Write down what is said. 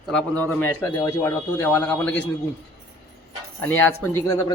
चला, आपण जाऊ आता मॅचला. देवाची वाट बघतो, देवाला का आपण लगेच निघू. आणि आज पण जिंकण्याचा प्रयत्न.